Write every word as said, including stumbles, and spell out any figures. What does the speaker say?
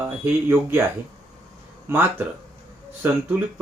हे योग्य आहे. मात्र संतुलित.